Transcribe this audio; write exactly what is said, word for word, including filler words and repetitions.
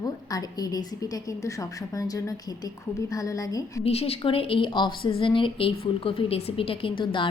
আর এই রেসিপিটা কিন্তু সবসময়ের জন্য খেতে খুবই ভালো লাগে, বিশেষ করে এই অফ সিজনের এই ফুলকপির রেসিপিটা কিন্তু দারুণ।